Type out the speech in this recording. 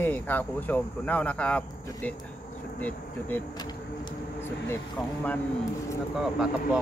นี่ครับคุณผู้ชมถั่วเน่านะครับ จุดเด็ดจุดเด็ดจุดเด็ด สุดเด็ดของมันแล้วก็ปลากระป๋อง